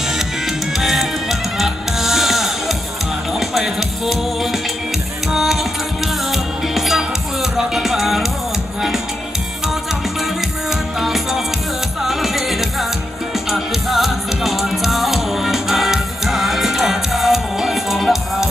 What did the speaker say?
แม่ถึงวันพระนา จะพาน้องไปทำบุญ น้องจึงเกิดสร้างพระพุทธเรากันมาร่วมกัน น้องจำมือพี่มือต่างสองเธอสารเพเดียวกันอธิษฐานสก่อนเจ้า อธิษฐานสก่อนเจ้าสองรักเรา